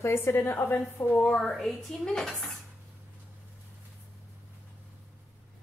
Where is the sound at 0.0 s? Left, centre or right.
Left.